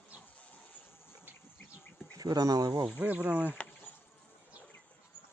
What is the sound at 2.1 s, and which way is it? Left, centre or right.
Speech, right.